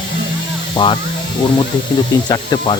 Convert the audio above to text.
Park, ওর মধ্যে কিন্তু 3-4টে park.